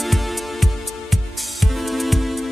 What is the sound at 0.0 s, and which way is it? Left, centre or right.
Music, centre.